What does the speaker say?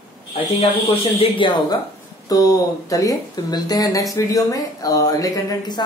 I think आपको question दिख गया होगा। तो चलिए फिर मिलते हैं नेक्स्ट वीडियो में अगले कंटेंट के साथ।